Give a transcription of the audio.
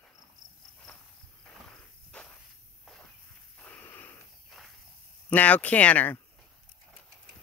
Now canter.